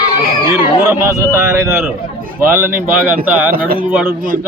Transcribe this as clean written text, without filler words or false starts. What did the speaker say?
మీరు ఊర మాస తయారైనారు. వాళ్ళని బాగా అంతా నడుము.